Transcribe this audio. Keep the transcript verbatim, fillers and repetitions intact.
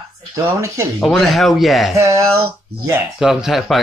Do I want to kill him? I want a hell yeah. Hell yeah. So I can take a photo.